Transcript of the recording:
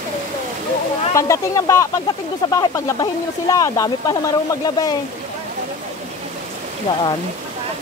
Pagdating doon sa bahay, paglabahin niyo sila. Dami pa na marunong maglaba eh. Yan.